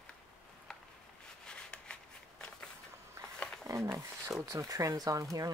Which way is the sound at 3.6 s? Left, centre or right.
Right.